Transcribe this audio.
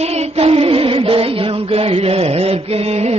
கண்டயங்கழற்கு.